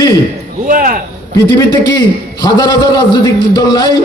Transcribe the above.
পৃথিবীতে কি হাজার হাজার রাজনৈতিক দল নাই?